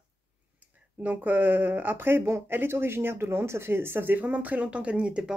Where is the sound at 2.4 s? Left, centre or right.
Right.